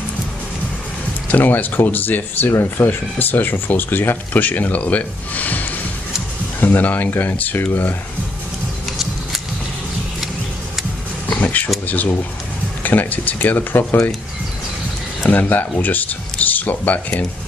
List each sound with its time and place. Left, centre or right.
1.3 s speech: left
11.2 s a sound: left
12.8 s speech: left
15.2 s speech: left